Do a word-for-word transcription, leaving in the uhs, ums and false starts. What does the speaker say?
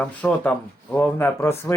Там що там, головне просви.